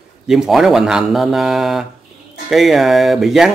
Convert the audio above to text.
Viêm phổi nó hoành hành nên cái bị gián.